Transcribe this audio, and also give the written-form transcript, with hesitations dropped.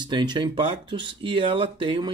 Resistente a impactos e ela tem uma